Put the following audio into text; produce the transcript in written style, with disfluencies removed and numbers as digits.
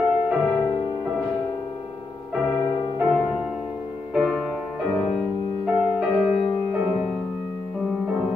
(no speech)